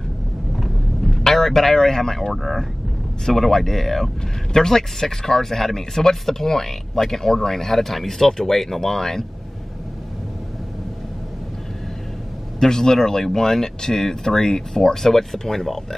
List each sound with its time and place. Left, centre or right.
1.2 s speech: centre
4.5 s speech: centre
12.5 s speech: centre